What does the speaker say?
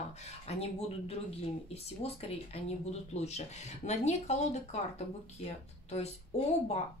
Они будут другими, и всего скорее они будут лучше. На дне колоды карта букет, то есть оба.